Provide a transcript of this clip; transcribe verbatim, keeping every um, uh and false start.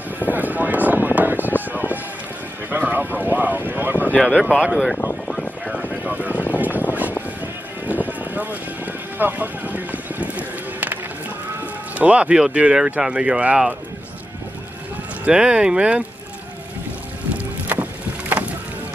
Yeah, it's funny, something like that actually sells. They've been around for a while. Yeah, they're popular. They thought they were A lot of people do it every time they go out. Dang, man.